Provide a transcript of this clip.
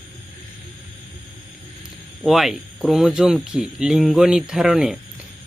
Y chromosome কি লিঙ্গ নির্ধারণে?